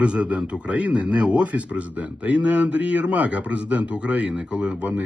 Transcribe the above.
Президент України, не Офіс президента і не Андрій Єрмак, а президент України, коли вони.